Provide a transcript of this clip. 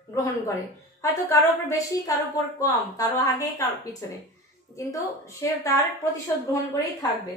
গ্রহণ করে, হয়তো কারোর উপর বেশি, কারোর উপর কম, কারো আগে, কারো পিছনে, কিন্তু সে তার প্রতিশোধ গ্রহণ করেই থাকবে।